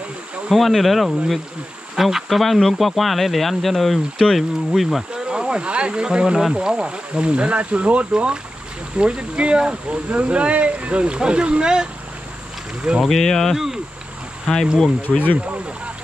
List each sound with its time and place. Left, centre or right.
0.5 s speech: centre
5.1 s speech: centre
10.0 s speech: right
13.0 s speech: centre
15.1 s speech: centre